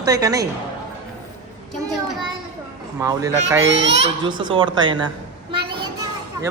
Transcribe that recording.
होतंय का नाही माऊलीला? काही तो ज्यूसच ओढता येणार. हे.